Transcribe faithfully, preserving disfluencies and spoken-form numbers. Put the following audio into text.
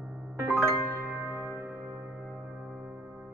(no speech)